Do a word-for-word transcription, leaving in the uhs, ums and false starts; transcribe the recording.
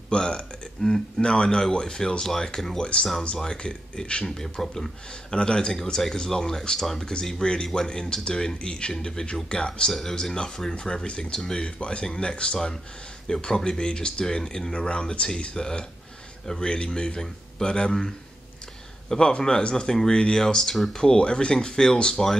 But now I know what it feels like and what it sounds like, it, it shouldn't be a problem. And I don't think it will take as long next time, because he really went into doing each individual gap so that there was enough room for everything to move. But I think next time it'll probably be just doing in and around the teeth that are, are really moving. But um, apart from that, there's nothing really else to report. Everything feels fine.